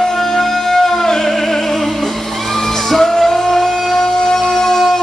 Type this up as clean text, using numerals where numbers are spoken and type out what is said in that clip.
So.